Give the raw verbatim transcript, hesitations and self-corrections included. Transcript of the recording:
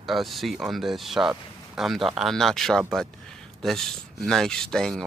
uh, see on the shop. I'm the, I'm not sure, but this nice thing.